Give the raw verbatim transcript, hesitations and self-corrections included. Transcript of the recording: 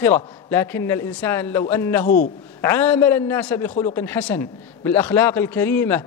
لكن الإنسان لو أنه عامل الناس بخلق حسن، بالأخلاق الكريمة.